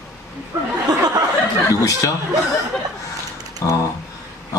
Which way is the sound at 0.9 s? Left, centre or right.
Right.